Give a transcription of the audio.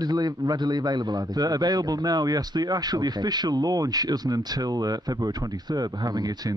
Readily available, are they? They're available now, yes. The official launch isn't until February 23rd. We're having it in